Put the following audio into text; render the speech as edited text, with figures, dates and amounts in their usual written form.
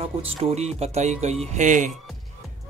कुछ स्टोरी बताई गई है।